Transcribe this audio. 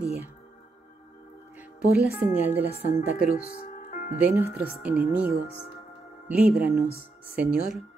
Día. Por la señal de la Santa Cruz de nuestros enemigos, líbranos, Señor.